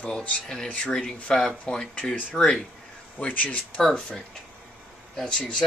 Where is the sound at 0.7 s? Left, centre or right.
Left.